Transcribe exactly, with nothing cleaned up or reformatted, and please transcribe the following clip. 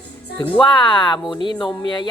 ถึงว่าหมู่นี้นมเมีย